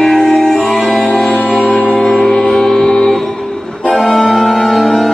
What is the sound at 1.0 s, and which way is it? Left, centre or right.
Music, left.